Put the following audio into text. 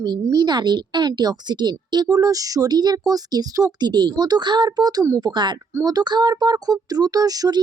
Mineral, antioxidant এগুলো শরীরের কোষকে শক্তি দেয়। মধু খাওয়ার প্রথম উপকার, মধু খাওয়ার পর খুব দ্রুত শরীর।